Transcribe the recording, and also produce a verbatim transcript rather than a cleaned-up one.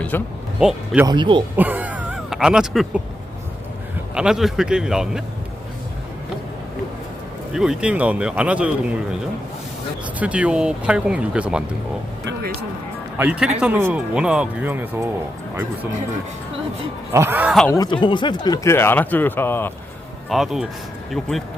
펜션? 어? 야, 이거 안아줘요. 안아줘요 게임이 나왔네? 이거 이 게임 나왔네요. 안아줘요 동물 펜션? 스튜디오 팔공육에서 만든 거. 알고 계셨네요. 아, 이 캐릭터는 워낙 유명해서 알고 있었는데. 아, 옷, 옷에도 이렇게 안아줘요가. 아, 또 이거 보니까.